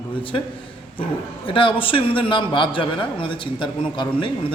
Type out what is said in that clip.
রয়েছে। তো এটা অবশ্যই ওনাদের নাম বাদ যাবে না, ওনাদের চিন্তার কোনো কারণ নেই। ওনাদের।